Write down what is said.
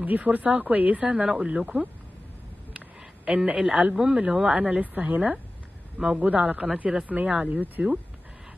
دي فرصة كويسة ان أنا أقول لكم ان الألبوم اللي هو أنا لسه هنا موجود على قناتي الرسمية على اليوتيوب.